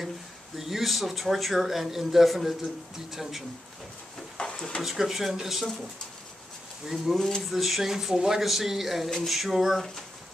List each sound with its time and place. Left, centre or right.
0.6 s a man's voice: centre
4.4 s a sound: centre
4.8 s a man's voice: centre
6.9 s a man's voice: centre